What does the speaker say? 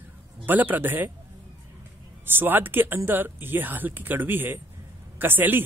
बलप्रद है। स्वाद के अंदर यह हल्की कड़वी है, कसैली।